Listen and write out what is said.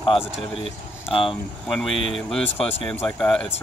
Positivity. When we lose close games like that, it's